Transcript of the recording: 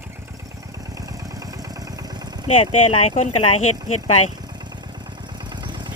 แล้วแต่หลายคนก็หลายเฮ็ด เฮ็ดไป